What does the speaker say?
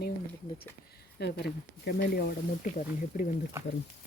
ஒன்று இருந்துச்சு. அது பாருங்கள், கெமேலியாவோட மொட்டு பாருங்கள் எப்படி வந்திருக்கு பாருங்கள்.